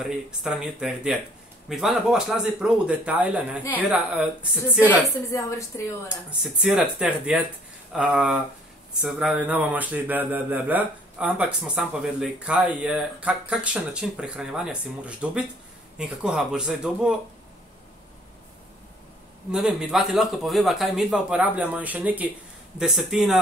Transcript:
Strani teh diet. Midva ne bova šla zdaj prav v detajle, ne, Ne. Katera Že zdaj se mi zdi, da govoriš 3 ure. Secirati teh diet, se pravi, ne bomo šli bla, bla, bla, bla, ampak smo samo povedali, kaj je, kakšen način prehranjevanja si moraš dobiti in kako ga boš zdaj dobil. Ne vem, midva ti lahko poveva, kaj midva uporabljamo in še neki desetina.